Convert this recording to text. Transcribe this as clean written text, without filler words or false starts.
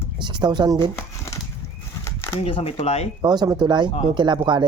6,000 din. Yung dyan sa may tulay? Oo, sa may tulay. Yung kila Bukale.